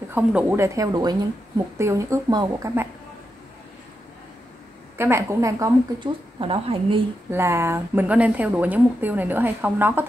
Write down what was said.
Không đủ để theo đuổi những mục tiêu, những ước mơ của các bạn. Các bạn cũng đang có một cái chút nào đó hoài nghi là mình có nên theo đuổi những mục tiêu này nữa hay không. Nó có.